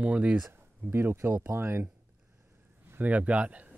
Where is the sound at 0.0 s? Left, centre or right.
Right.